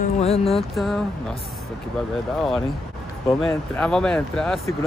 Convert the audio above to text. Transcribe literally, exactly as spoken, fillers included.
É Natal. Nossa, que bagulho é da hora, hein? Vamos entrar, vamos entrar, segura.